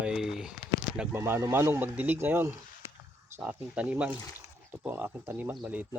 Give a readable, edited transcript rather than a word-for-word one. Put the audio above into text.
Ay nagmamano-manong magdilig ngayon sa aking taniman. Ito po ang aking taniman, maliit na.